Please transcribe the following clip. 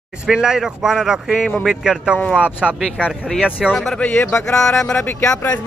बिस्मिल्लाहिर्रहमानिर्रहीम। उम्मीद करता हूँ आप सब भी खैर खैरियत से होंगे। नंबर पे ये बकरा आ रहा है मेरा भी, क्या प्राइस?